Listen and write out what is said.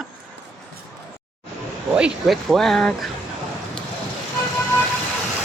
Uy, quick quack.